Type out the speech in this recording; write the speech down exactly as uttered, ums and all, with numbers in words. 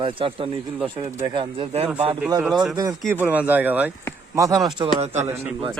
ভাই চারটা নিপিল দর্শকের দেখান যে দেখেন বাটগুলা গুলো দেখেন কি পরিমাণ জায়গা ভাই, মাথা নষ্ট করার কালেকশন ভাই।